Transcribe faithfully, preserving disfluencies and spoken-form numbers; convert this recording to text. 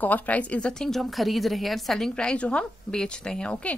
Cost price is the thing जो हम खरीद रहे हैं, सेलिंग प्राइस जो हम बेचते हैं। ओके।